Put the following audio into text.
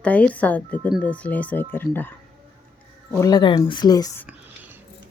தயிர் சாதத்துக்கு இந்த ஸ்லேஸ் வைக்கிறேன்டா, உருளைக்கிழங்கு ஸ்லேஸ்.